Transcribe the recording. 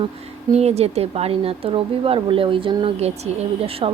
নিয়ে যেতে পারি না। তো রবিবার বলে ওই জন্য গেছি। এবারে সব।